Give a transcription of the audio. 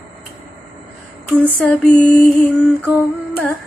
Kung sabihin kong mahal.